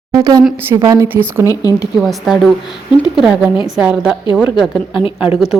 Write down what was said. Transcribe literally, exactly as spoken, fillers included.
గగన్ శివాని తీసుకుని ఇంటికి వస్తాడు. ఇంటికి రాగానే శారద ఎవరు గగన్ అని అడుగుతూ.